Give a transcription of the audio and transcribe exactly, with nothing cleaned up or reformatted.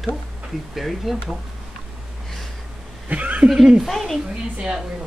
Be very gentle. Pretty exciting. We're gonna say that word.